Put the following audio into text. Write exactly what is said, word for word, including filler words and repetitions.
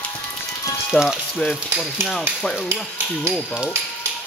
It starts with what is now quite a rusty rawlbolt.